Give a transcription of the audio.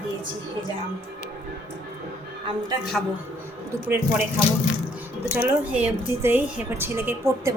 দিয়েছি, এই যে আমটা খাবো, দুপুরের পরে খাবো। তো চলো এই অবধিতেই, এবার ছেলেকে পড়তে।